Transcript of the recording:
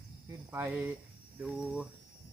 ขึ้นไป ดู